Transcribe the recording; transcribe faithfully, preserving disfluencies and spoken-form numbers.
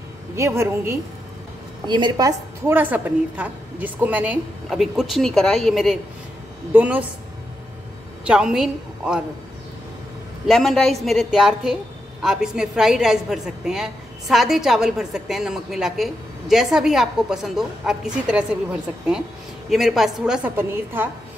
ये भरूंगी। ये मेरे पास थोड़ा सा पनीर था जिसको मैंने अभी कुछ नहीं करा। ये मेरे दोनों चाउमीन और लेमन राइस मेरे तैयार थे। आप इसमें फ्राइड राइस भर सकते हैं, सादे चावल भर सकते हैं नमक मिला के, जैसा भी आपको पसंद हो आप किसी तरह से भी भर सकते हैं। ये मेरे पास थोड़ा सा पनीर था।